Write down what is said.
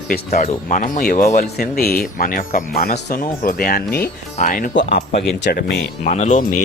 నడిపిస్తాడు. మనము ఇవ్వవలసింది మన యొక్క మనస్సును, హృదయాన్ని ఆయనకు అప్పగించడమే. మనలో.